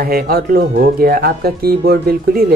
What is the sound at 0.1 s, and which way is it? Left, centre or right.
Speech, right.